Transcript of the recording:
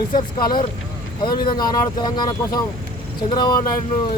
Research scholar, అదేవిధంగా ఆనాడు తెలంగాణ కోసం చంద్రబాబు నాయుడును.